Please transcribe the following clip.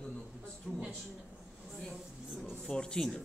Don't know. It's too much. 14.